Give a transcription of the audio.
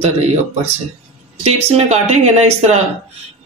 रही है ऊपर से। स्ट्रिप्स में काटेंगे ना इस तरह।